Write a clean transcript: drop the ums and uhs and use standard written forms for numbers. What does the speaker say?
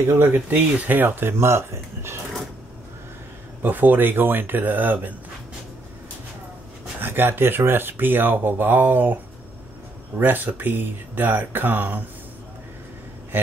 Take a look at these healthy muffins before they go into the oven. I got this recipe off of allrecipes.com.